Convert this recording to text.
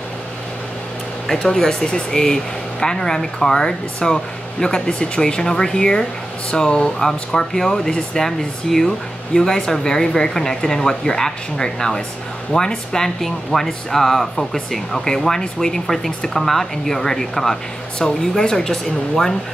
I told you guys this is a panoramic card. So look at the situation over here. So Scorpio, this is them, this is you. You guys are very, very connected in what your action right now is. One is planting, one is focusing, okay? One is waiting for things to come out and you already come out. So you guys are just in one